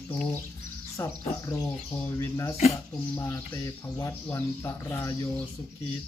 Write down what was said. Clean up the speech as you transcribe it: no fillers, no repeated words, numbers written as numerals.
Sabbarogo vinassatu, mā te bhavatvantarāyo, sukhī